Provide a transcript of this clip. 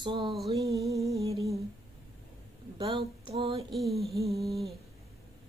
Saghiri bataihi.